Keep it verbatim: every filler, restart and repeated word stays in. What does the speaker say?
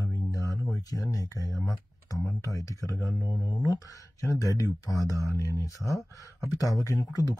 විඥාන ඔය කියන්නේ ඒකයි. යමක් තමන්ට අයිති කරගන්න ඕන වුණොත් කියන්නේ දැඩි උපාදානය නිසා අපි තව කෙනෙකුට දුක.